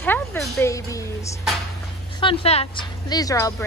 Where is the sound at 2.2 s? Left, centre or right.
Left.